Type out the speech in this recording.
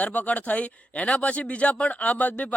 ધરપકડ થઈ. એના પછી બીજા પણ આમ આદમી